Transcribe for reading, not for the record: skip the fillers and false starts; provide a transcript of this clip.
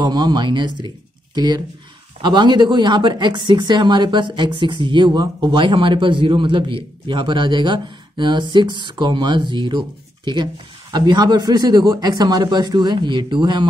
-3, clear. अब आगे देखो यहाँ पर x 6 है हमारे पास, x 6 ये हुआ और y हमारे पास 0, मतलब ये यहाँ पर आ जाएगा 6, 0, ठीक है। अब यहाँ पर फिर से देखो x हमारे पास 2 है, ये 2 है।